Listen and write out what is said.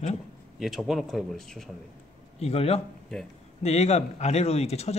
응? 얘 접어놓고 해버리시죠, 차라리. 이걸요? 예. 근데 얘가 아래로 이렇게 쳐져.